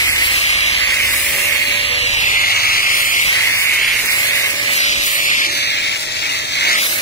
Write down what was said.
(no speech)